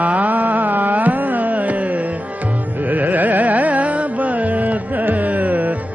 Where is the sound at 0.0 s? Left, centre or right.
Right.